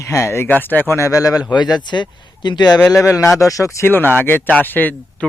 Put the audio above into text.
হ্যাঁ, এই গাছটা এখন অ্যাভেলেবেল হয়ে যাচ্ছে, কিন্তু অ্যাভেলেবেল না দর্শক ছিল না আগে। চাষে।